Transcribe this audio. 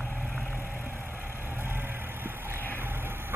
(no speech)